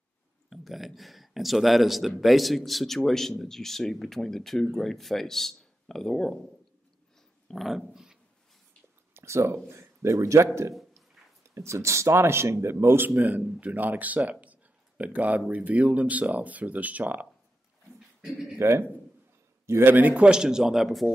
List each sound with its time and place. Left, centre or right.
0.5 s speech: centre
7.4 s speech: centre
9.1 s speech: right
13.1 s speech: right
17.9 s a sound: centre
18.6 s a man's voice: right
19.8 s speech: right
20.2 s speech: centre